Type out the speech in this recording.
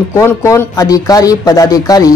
कोण कोण अधिकारी पदाधिकारी.